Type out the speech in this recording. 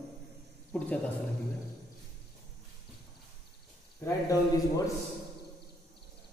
पुढच्या तासाला घेऊया. Write down these words.